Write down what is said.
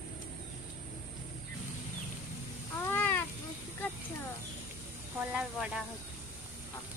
তুমি কি করছো? কলার বড়া হচ্ছে।